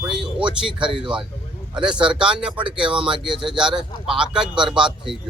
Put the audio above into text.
ઓછી ખરીદવાની. અને સરકારને પણ કહેવા માગીએ છીએ, જ્યારે પાક જ બરબાદ થઈ ગયો.